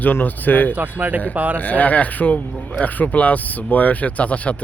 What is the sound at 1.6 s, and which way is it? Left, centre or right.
Speech, left.